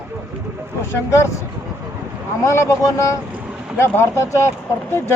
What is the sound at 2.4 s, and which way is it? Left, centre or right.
Speech, left.